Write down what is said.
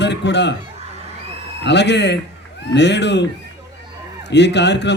కూడా అలాగే నేడు ఈ కార్యక్రమం.